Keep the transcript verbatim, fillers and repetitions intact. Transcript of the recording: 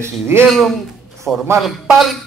Decidieron formar parte.